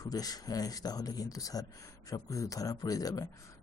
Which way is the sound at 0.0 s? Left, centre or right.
Left.